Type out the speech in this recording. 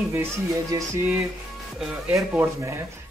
वैसी है जैसे एयरपॉड्स में है।